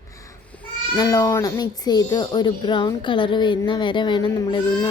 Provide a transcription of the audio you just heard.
നല്ലോണം മിക്സ് ചെയ്ത് ഒരു ബ്രൗൺ കളർ വരുന്ന വരെ വേണം നമ്മളിതൊന്ന്.